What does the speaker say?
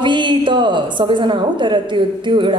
कवि त सबैजना हो, तर त्यो एउटा।